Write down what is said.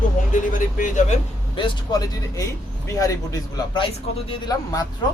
Home delivery পেয়ে যাবেন best কোয়ালিটির এই বিহারি বুটিক্সগুলো। প্রাইস কত দিয়ে দিলাম? মাত্র